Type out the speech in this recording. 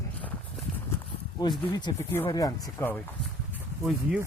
Ось дивіться, такий варіант цікавий. Ось гілка.